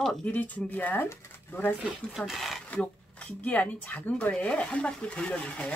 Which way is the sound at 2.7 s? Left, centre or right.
Left.